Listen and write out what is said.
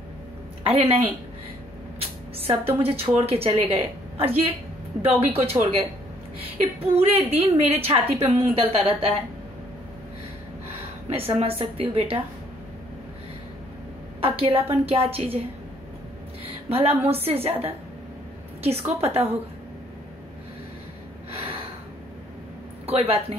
अरे नहीं, सब तो मुझे छोड़ के चले गए और ये डॉगी को छोड़ गए। ये पूरे दिन मेरे छाती पे मूंग दलता रहता है। मैं समझ सकती हूँ बेटा, अकेलापन क्या चीज है, भला मुझसे ज्यादा किसको पता होगा। कोई बात नहीं।